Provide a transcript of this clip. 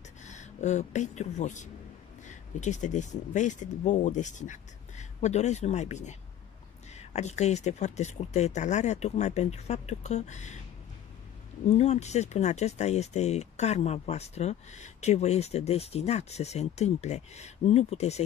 Pentru voi. Deci vă este vouă destinat. Vă doresc numai bine. Adică este foarte scurtă etalarea, tocmai pentru faptul că nu am ce să spun, acesta este karma voastră, ce vă este destinat să se întâmple. Nu puteți să